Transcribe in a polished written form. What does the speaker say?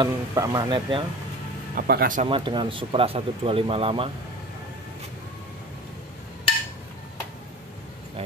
Bak magnetnya apakah sama dengan Supra 125 lama? Nah,